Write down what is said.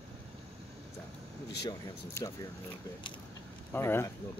So I'm just showing him some stuff here in a little bit. All right.